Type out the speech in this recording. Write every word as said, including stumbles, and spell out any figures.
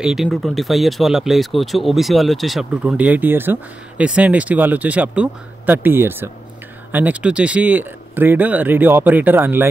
Eighteen to twenty five years వాళ్ళు apply చేసుకోవచ్చు. OBC వాళ్ళు వచ్చేసి up to twenty eight years, S C and S T వాళ్ళు వచ్చేసి up to thirty years. And next వచ్చేసి trade radio operator and.